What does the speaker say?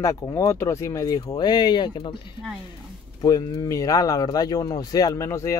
Anda con otro, así me dijo ella, que no. Ay, no. Pues mira, la verdad yo no sé, al menos ella.